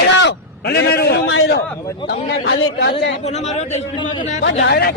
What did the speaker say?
ભલે માર્યો. શું માર્યો? તમને ખાલી ટચ પણ ડાયરેક્ટ.